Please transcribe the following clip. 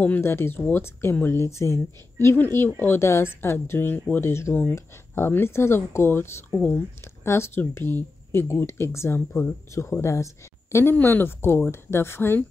Home that is worth emulating, even if others are doing what is wrong. Our ministers of God's home has to be a good example to others. Any man of God that finds